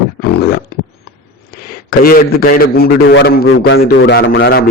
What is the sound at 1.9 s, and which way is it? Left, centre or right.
A man's voice, left.